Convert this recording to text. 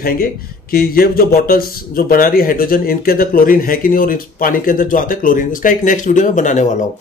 दिखाएंगे कि ये जो बॉटल्स जो बना रही है हाइड्रोजन, इनके अंदर क्लोरीन है कि नहीं, और इस पानी के अंदर जो आता है क्लोरीन, इसका एक नेक्स्ट वीडियो में बनाने वाला हूँ।